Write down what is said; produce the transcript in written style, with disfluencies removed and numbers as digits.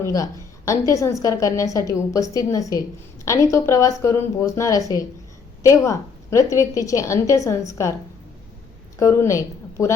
मुलगा अंत्यसंस्कार करण्यासाठी उपस्थित नसेल आणि तो प्रवास करून पोहोचणार असेल तेव्हा मृत व्यक्तीचे अंत्यसंस्कार करू नयेत.